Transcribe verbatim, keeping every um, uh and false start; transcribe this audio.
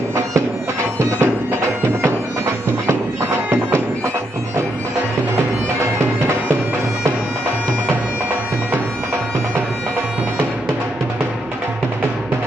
(no speech)